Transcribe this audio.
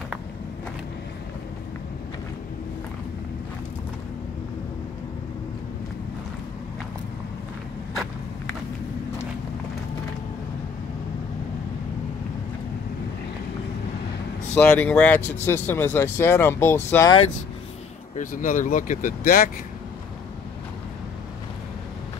Sliding ratchet system, as I said, on both sides. Here's another look at the deck.